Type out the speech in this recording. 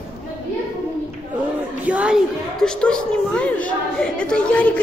Ярик, ты что снимаешь? Это Ярик.